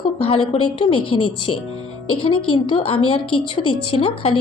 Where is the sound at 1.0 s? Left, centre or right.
Left.